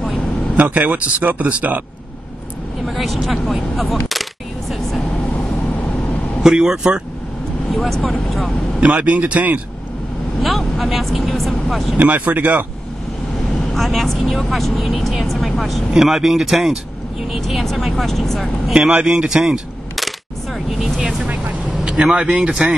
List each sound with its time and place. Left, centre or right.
0.6 s speech: right
2.8 s single-lens reflex camera: centre
6.4 s speech: centre
8.8 s speech: right
10.8 s speech: centre
12.0 s speech: right
13.7 s speech: centre
18.7 s speech: centre
20.0 s single-lens reflex camera: centre
21.0 s speech: centre
21.6 s vehicle: centre
22.1 s speech: centre